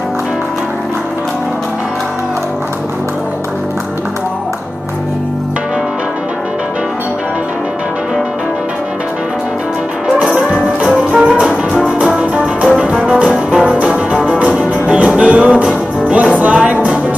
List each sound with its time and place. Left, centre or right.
10.8 s music: right